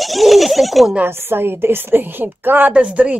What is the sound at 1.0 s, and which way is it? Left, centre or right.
Speech, right.